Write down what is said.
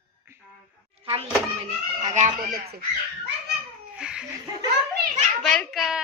थांब 2 महिने. अगं, अमोलच आहे. बर का.